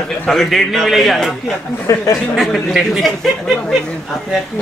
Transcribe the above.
अभी डेट नहीं मिलेगी आगे। डेट नहीं।